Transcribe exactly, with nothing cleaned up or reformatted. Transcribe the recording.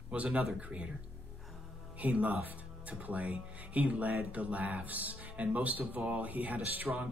Was another creator. He loved to play. He led the laughs. And most of all, he had a strong